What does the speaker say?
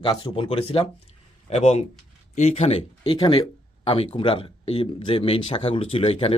গাছ রোপণ করেছিলাম এবং এইখানে আমি কুমড়ার এই যে মেইন শাখাগুলো ছিল এইখানে।